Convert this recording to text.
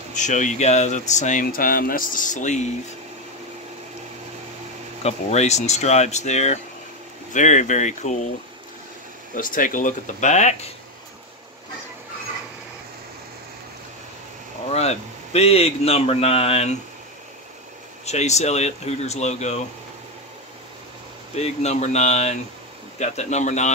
Show you guys at the same time. That's the sleeve. A couple racing stripes there. Very, very cool. Let's take a look at the back. All right, big number 9. Chase Elliott, Hooters logo. Big number 9. Got that number 9.